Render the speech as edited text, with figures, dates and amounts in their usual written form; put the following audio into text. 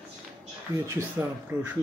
Qui ci sta prosciutto.